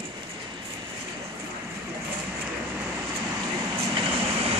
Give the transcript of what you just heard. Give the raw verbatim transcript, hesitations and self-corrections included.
(no speech)